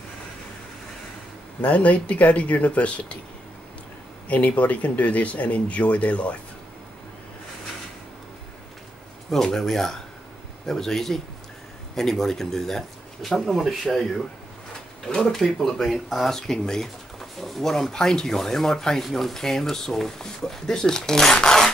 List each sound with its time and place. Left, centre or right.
1.6 s speech: left
4.3 s speech: left
9.3 s speech: centre
13.3 s speech: centre
15.6 s speech: centre
16.3 s speech: centre
17.2 s pigeon: centre
17.9 s speech: centre
19.0 s speech: centre